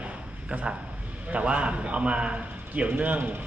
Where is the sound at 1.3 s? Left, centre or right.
Right.